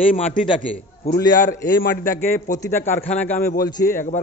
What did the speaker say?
এই মাটিটাকে, পুরুলিয়ার এই মাটিটাকে প্রতিটা কারখানাকে আমি বলছি একবার।